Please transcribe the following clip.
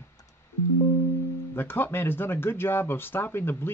The Cutman has done a good job of stopping the bleeding.